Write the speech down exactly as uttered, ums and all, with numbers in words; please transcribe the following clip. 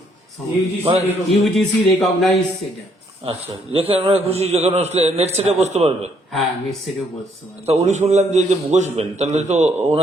UGC recognise এটা। আচ্ছা, যেখানে আমরা খুশি, যেখানে নেট সেটে বসতে পারবে। হ্যাঁ, নেট সেটেও বসতে পারবে। তা উনি শুনলাম যে যে বসবেন, তাহলে তো ওনার।